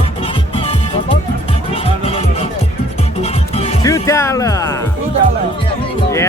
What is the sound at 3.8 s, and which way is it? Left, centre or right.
Music, centre.